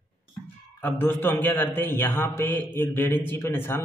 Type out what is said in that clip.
अब दोस्तों हम क्या करते हैं, यहाँ पे एक 1.5 इंची पे निशान।